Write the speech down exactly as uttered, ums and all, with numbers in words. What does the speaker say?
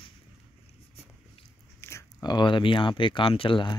और अभी यहाँ पे काम चल रहा है।